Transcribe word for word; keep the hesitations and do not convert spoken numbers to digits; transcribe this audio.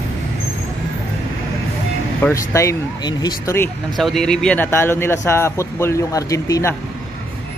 First time in history ng Saudi Arabia natalo nila sa football yung Argentina.